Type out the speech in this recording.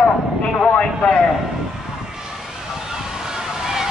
In white there.